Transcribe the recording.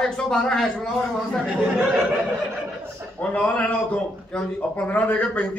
112 ہیش بناؤ ایڈوانس تہاڈے کول۔ اوہ نہ لینا اوتھوں۔ کیوں جی؟ آ 15 دے کے 35۔